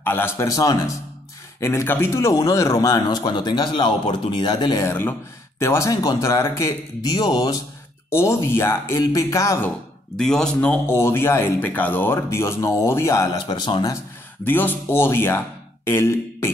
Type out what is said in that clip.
a las personas. En el capítulo 1 de Romanos, cuando tengas la oportunidad de leerlo, te vas a encontrar que Dios odia el pecado. Dios no odia el pecador, Dios no odia a las personas, Dios odia el pecado.